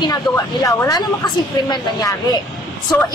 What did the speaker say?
Ginagawa nila? Wala naman kasing krimen nangyari. So,